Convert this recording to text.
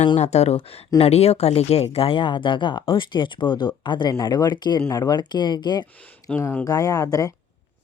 ರಂಗನಾಥ್ ಅವರು, ನಡೆಯೋ ಕಾಲಿಗೆ ಗಾಯ ಆದಾಗ ಔಷಧಿ ಹಚ್ಬೋದು, ಆದರೆ ನಡವಳಿಕೆಗೆ ಗಾಯ ಆದರೆ.